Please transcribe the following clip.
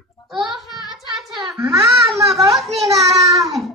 ओ हाँ, अच्छा अच्छा। हाँ अम्मा, बहुत नींद आ रहा है।